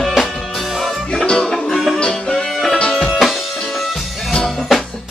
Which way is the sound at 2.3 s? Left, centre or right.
Centre.